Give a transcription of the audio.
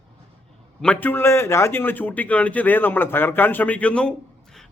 മറ്റുള്ള രാജ്യങ്ങളെ ചൂണ്ടിക്കാണിച്ച് ദേ നമ്മളെ തകർക്കാൻ ശ്രമിക്കുന്നു.